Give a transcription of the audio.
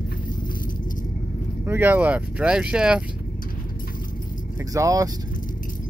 What do we got left? Drive shaft, exhaust.